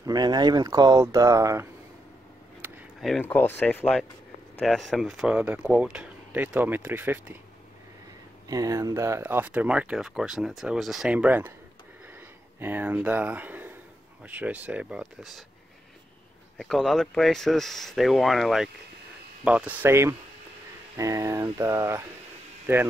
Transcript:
I mean, I even called Safelite to ask them for the quote. They told me $350, and aftermarket, of course, and it was the same brand. And what should I say about this? I called other places, they wanted like about the same, and then